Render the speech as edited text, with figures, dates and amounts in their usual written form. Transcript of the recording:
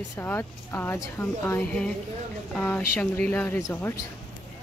साथ आज हम आए हैं शंग्रीला रिजॉर्ट।